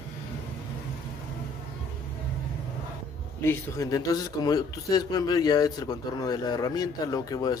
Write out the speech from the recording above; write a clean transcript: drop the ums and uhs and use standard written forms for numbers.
Listo, gente, entonces como ustedes pueden ver ya es el contorno de la herramienta. Lo que voy a